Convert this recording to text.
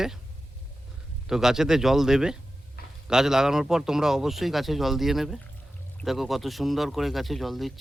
তো গাছেতে জল দেবে, গাছ লাগানোর পর তোমরা অবশ্যই গাছে জল দিয়ে নেবে। দেখো কত সুন্দর করে গাছে জল দিচ্ছে।